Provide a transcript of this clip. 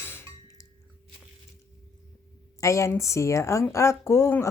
Ayan siya ang akong.